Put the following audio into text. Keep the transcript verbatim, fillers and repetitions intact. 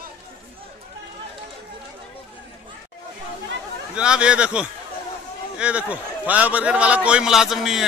जनाब ये देखो, ये देखो, फायर ब्रिगेड वाला कोई मुलाजिम नहीं है।